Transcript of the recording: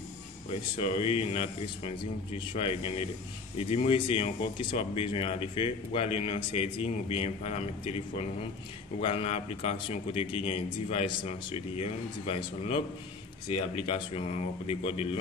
Wè, sorry, not responding, please try again later. Li di m reeseye ankò, kisa w ap bezwen ale fè? Ou prale nan setting oubyen paramèt telefòn ou an. Ou pral nan aplikasyon kote ki gen device lan sou li an, device unlock. Se aplikasyon an w ap dekode l lan.